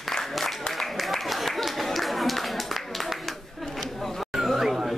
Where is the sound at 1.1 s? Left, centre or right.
Centre.